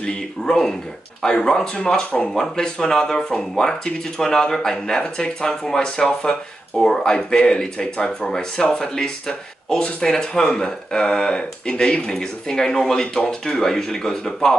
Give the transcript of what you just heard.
Wrong. I run too much from one place to another, from one activity to another. I never take time for myself, or I barely take time for myself at least. Also, staying at home in the evening is a thing I normally don't do. I usually go to the pub.